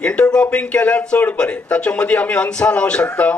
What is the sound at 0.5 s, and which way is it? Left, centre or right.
A man's voice, centre.